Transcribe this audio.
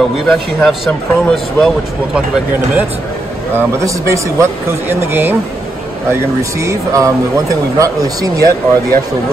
We've actually have some promos as well, which we'll talk about here in a minute. But this is basically what goes in the game you're going to receive. The one thing we've not really seen yet are the actual